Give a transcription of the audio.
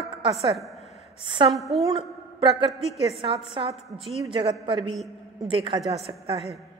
असर संपूर्ण प्रकृति के साथ साथ जीव जगत पर भी देखा जा सकता है।